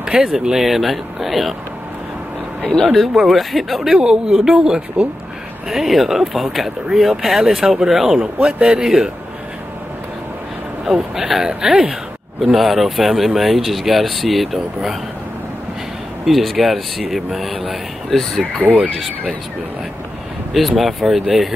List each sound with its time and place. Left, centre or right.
0.0 s speech: centre
2.7 s speech: centre
3.9 s speech: centre
8.4 s speech: right
10.9 s speech: centre
12.4 s speech: centre
16.3 s speech: centre
20.5 s speech: centre